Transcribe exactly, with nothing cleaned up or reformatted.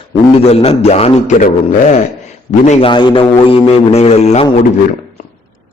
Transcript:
உள்ளுதல்னா தியானிக்கிறவங்க வினை ஆயின ஓயுமே, வினைகள் எல்லாம் ஓடி போயிடும்.